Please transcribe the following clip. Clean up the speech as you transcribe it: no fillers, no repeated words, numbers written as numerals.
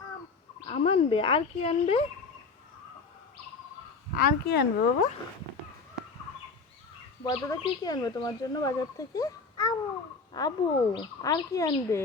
আম আনবে। আর কি আনবে? আর কি আনবে বাবা? বড়দাদা কি কি আনবে তোমার জন্য বাজার থেকে? আবু। আর কি আনবে?